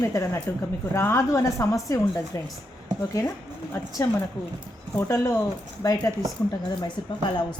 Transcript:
Method అన్నట్టు ఇంకా మీకు రాదు అన్న సమస్య ఉండదు ఫ్రెండ్స్. ఓకేనా? అచ్చం మనకు హోటల్లో బయట తీసుకుంటాం కదా మైసూర్ పాక్, అలా వస్తుంది.